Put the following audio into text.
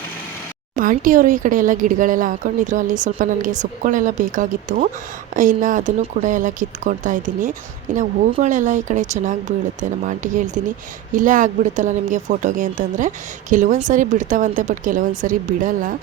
ಆಂಟಿಯವರು ಈ ಕಡೆ ಎಲ್ಲ ಗಿಡಗಳೆಲ್ಲ ಹಾಕೊಂಡಿದ್ರು. ಅಲ್ಲಿ ಸ್ವಲ್ಪ ನನಗೆ ಸೊಪ್ಪುಗಳೆಲ್ಲ ಬೇಕಾಗಿತ್ತು, ಇನ್ನು ಅದನ್ನು ಕೂಡ ಎಲ್ಲ ಕಿತ್ಕೊಳ್ತಾ ಇದ್ದೀನಿ. ಇನ್ನು ಹೂಗಳೆಲ್ಲ ಈ ಕಡೆ ಚೆನ್ನಾಗಿ ಬೀಳುತ್ತೆ. ನಮ್ಮ ಆಂಟಿಗೆ ಹೇಳ್ತೀನಿ, ಇಲ್ಲೇ ಆಗಿಬಿಡುತ್ತಲ್ಲ ನಿಮಗೆ ಫೋಟೋಗೆ ಅಂತಂದರೆ, ಕೆಲವೊಂದು ಸರಿ ಬಿಡ್ತಾವಂತೆ, ಬಟ್ ಕೆಲವೊಂದು ಸರಿ ಬಿಡಲ್ಲ.